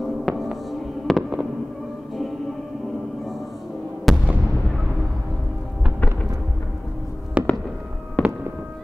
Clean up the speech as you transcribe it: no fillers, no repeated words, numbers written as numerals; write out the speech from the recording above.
(no speech)